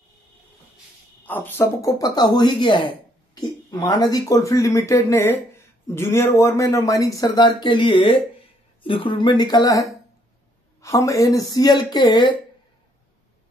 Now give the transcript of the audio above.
आप सबको पता हो ही गया है कि महानदी कोलफील्ड लिमिटेड ने जूनियर ओवरमैन और माइनिंग सरदार के लिए रिक्रूटमेंट निकाला है। हम एनसीएल के।